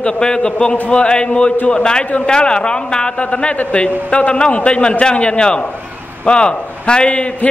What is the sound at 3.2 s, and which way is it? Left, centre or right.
A man's voice, left.